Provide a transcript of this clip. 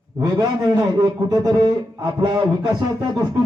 वेगळा निर्णय एक कुठेतरी आपला विकासाच्या दृष्टीने.